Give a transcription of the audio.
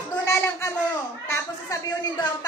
Doon na lang kamo. Tapos sasabihin nindo ang